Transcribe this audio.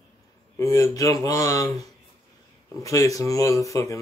We're gonna jump on and play some motherfucking